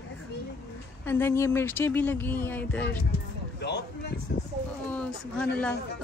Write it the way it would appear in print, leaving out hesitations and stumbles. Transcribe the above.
And then ये मिर्चें भी लगी हैं इधर। सुभान अल्लाह।